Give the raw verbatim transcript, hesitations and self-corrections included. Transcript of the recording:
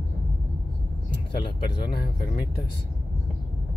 Hasta las personas enfermitas.